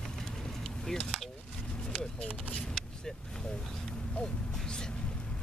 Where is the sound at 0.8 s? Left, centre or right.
Centre.